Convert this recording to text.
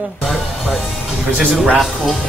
Because isn't rap cool?